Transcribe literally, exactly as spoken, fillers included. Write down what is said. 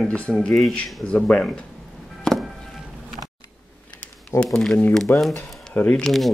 Disengage the band. Open the new band, original.